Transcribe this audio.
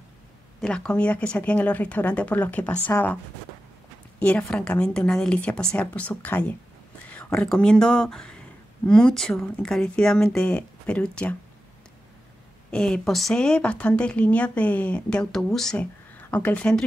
De las comidas que se hacían en los restaurantes por los que pasaba. Y era francamente una delicia pasear por sus calles. Os recomiendo mucho, encarecidamente, Perugia. Posee bastantes líneas de autobuses, aunque el centro